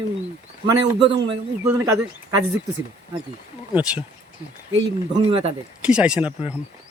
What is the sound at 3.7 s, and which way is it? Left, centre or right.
Speech, centre.